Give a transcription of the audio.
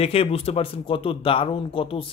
দেখে বুঝতে পারছেন কত দারুণ, কত।